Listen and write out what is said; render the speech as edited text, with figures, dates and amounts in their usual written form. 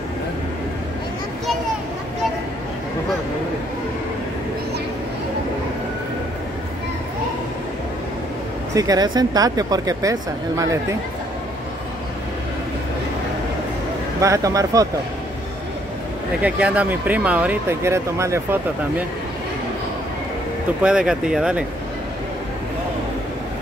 No quiere, no quiere. Si querés sentate porque pesa el maletín. ¿Vas a tomar foto? Es que aquí anda mi prima ahorita y quiere tomarle foto también. Tú puedes, gatilla, dale.